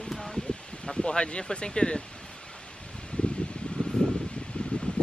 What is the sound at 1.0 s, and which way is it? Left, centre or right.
Speech, left.